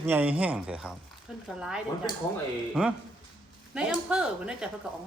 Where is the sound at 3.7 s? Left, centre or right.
Centre.